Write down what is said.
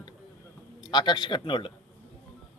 ఆ కక్ష కట్టిన వాళ్ళు.